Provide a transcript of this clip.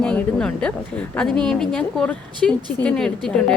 ഞാൻ ഇടുന്നുണ്ട്. അതിനുവേണ്ടി ഞാൻ കുറച്ച് ചിക്കൻ എടുത്തിട്ടുണ്ട്.